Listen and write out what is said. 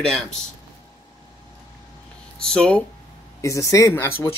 Amps. So it's the same as what